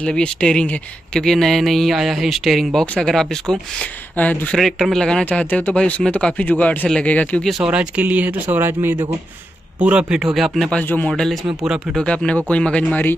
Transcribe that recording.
मतलब ये स्टेयरिंग है, क्योंकि नए नई आया है स्टेयरिंग बॉक्स। अगर आप इसको दूसरे ट्रैक्टर में लगाना चाहते हो तो भाई उसमें तो काफ़ी जुगाड़ से लगेगा, क्योंकि स्वराज के लिए है तो स्वराज में ये देखो पूरा फिट हो गया। अपने पास जो मॉडल है इसमें पूरा फिट हो गया, अपने को कोई मगजमारी।